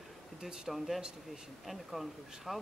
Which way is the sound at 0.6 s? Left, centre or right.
Centre.